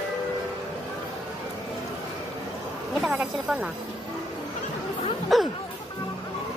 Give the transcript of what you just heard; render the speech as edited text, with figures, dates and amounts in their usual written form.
Hindi ka magag cellphone ma.